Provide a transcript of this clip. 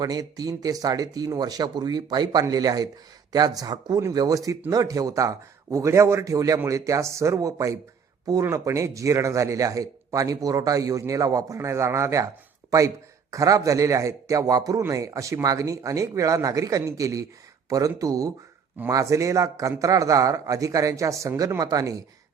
3 ते 3.5 वर्षापूर्वी पाईप आणलेल्या आहेत, त्या झाकून व्यवस्थित न ठेवता उघड्यावर ठेवल्यामुळे त्या सर्व पाईप पूर्णपणे जीर्ण झालेल्या आहेत. पाणी पुरवठा योजनेला वापरण्यात जाणाऱ्या पाईप खराब झालेल्या आहेत, त्या वापरू नये अशी मागणी अनेक वेळा नागरिकांनी केली, परंतु माजलेला कंत्राटदार अधिकाऱ्यांच्या संगनमताने.